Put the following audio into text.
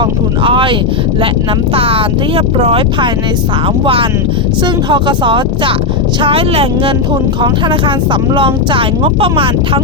องทุนอ้อย และน้ำตาลเรียบร้อยภายใน 3 วัน ซึ่งธกสจะใช้แหล่งเงินทุนของธนาคารสำรองจ่ายงบประมาณทั้ง